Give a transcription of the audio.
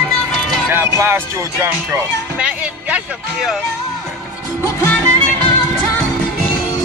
Yeah, pass through John Crow. Man, it's just a pure. We'll climb any mountain.